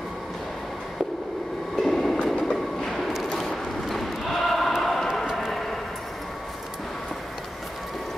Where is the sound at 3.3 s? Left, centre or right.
Centre.